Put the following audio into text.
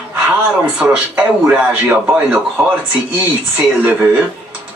Háromszoros Eurázsia bajnok harci íj céllövő.